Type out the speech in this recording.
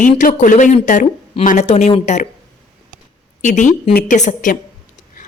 ఇంట్లో కొలువై ఉంటారు, మనతోనే ఉంటారు. ఇది నిత్య సత్యం.